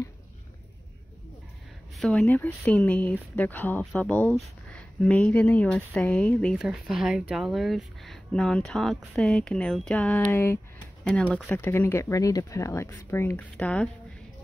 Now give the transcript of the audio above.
So I never seen these. They're called Fubbles. Made in the USA. These are $5. Non-toxic, no dye. And it looks like they're going to get ready to put out like spring stuff.